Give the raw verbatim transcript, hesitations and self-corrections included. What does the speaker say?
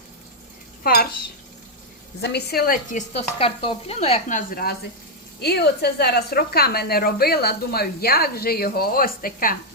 Фарш. Замісила тісто з картоплі, ну як на зрази. І оце зараз роками не робила, думаю, як же його, ось така.